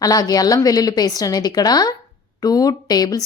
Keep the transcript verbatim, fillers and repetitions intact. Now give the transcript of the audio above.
అలాగే అల్లం వెల్లుల్లి పేస్ట్ అనేది ఇక్కడ టూ టేబుల్.